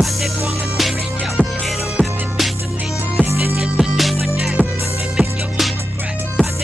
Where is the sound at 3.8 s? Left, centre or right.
Centre.